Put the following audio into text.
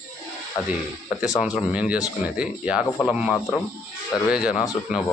అది ప్రతి సంవత్సరం మేము చేసుకునేది. యాగఫలం మాత్రం సర్వే జన సుఖినో.